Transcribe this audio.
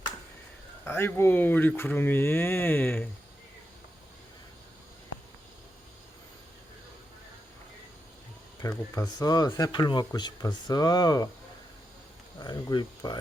아이고, 우리 구름이. 배고팠어? 새풀 먹고 싶었어? 아이고 이뻐.